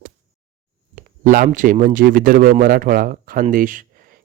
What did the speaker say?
लांबचे म्हणजे विदर्भ, मराठवाडा, खानदेश.